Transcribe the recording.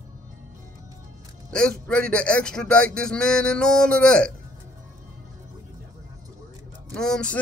They was ready to extradite this man and all of that. You know what I'm saying?